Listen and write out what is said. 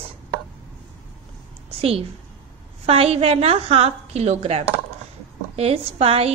See, 5.5 kilogram is 5.